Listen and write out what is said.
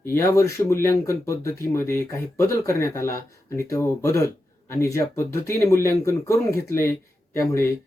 यावर्षी मूल्यांकन पद्धतीमध्ये काही बदल करण्यात आला आणि तो बदल आणि ज्या पद्धतीने मूल्यांकन करून घेतले त्यामुळे.